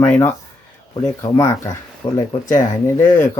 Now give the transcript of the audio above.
ม่เนาะ ผู้ใดเข้ามากะกดไลค์กดแชร์ให้แหน่เด้อ